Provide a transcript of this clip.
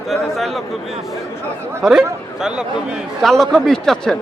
4 লক্ষ 20। সরি? 4 লক্ষ 20। 4 লক্ষ 20 চাচ্ছেন।